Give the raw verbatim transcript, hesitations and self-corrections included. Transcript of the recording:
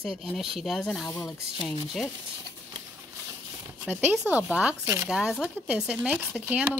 It, and if she doesn't, I will exchange it. But these little boxes, guys, look at this. It makes the candle